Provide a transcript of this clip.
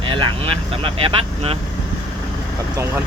แอร์หลังนะสำหรับแอร์บัสนะ คอน